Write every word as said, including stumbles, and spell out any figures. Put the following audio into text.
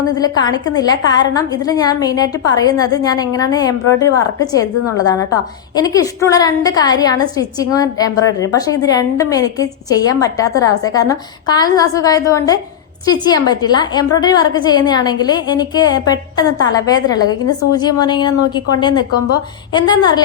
ഇതിൽ കാണിക്കുന്നില്ല. കാരണം ഇതിൽ ഞാൻ മെയിനായിട്ട് പറയുന്നത് ഞാൻ എങ്ങനെയാണ് എംബ്രോയ്ഡറി വർക്ക് ചെയ്തതെന്നുള്ളതാണ് കേട്ടോ. എനിക്ക് ഇഷ്ടമുള്ള രണ്ട് കാര്യമാണ് സ്റ്റിച്ചിങ്ങും എംബ്രോയ്ഡറിയും. പക്ഷേ ഇത് രണ്ടും എനിക്ക് ചെയ്യാൻ പറ്റാത്തൊരവസ്ഥ. കാരണം കാലിന് അസുഖമായതുകൊണ്ട് സ്റ്റിച്ച് ചെയ്യാൻ പറ്റില്ല. എംബ്രോയ്ഡറി വർക്ക് ചെയ്യുന്നതാണെങ്കിൽ എനിക്ക് പെട്ടെന്ന് തലവേദന ഉള്ളത്, ഇങ്ങനെ സൂചി മോനെ ഇങ്ങനെ നോക്കിക്കൊണ്ടേ നിൽക്കുമ്പോൾ എന്താണെന്നറിയില്ല.